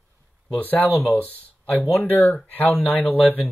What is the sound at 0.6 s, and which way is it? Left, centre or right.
Speech, left.